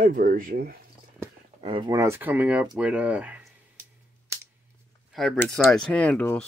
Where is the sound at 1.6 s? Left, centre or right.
Right; by 3.8 s centre.